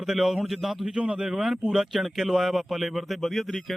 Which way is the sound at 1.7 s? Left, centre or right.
Centre.